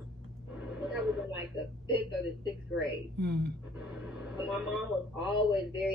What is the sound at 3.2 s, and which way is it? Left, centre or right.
Speech, right.